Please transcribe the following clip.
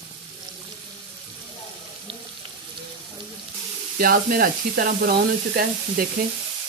प्याज मेरा अच्छी तरह ब्राउन हो चुका है, देखें।